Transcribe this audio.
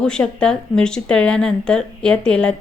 बघू शकता, मिरची तळल्यानंतर या तेलात.